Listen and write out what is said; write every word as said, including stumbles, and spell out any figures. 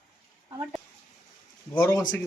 আমার গরম আছে।